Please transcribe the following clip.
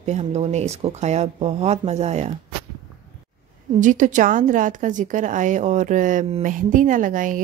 पे हम लोगों ने इसको खाया, बहुत मज़ा आया जी। तो चांद रात का ज़िक्र आए और मेहंदी ना लगाएं।